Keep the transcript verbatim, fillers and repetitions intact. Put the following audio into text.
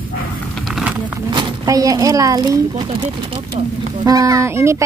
Kayak eh lali. Nah, ini.